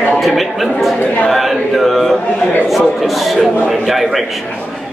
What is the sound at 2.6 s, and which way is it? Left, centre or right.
A man's voice, centre.